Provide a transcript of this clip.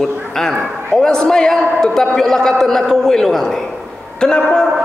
Quran. Orang semayang, tetapi Allah kata neraka wail orang ni. Kenapa?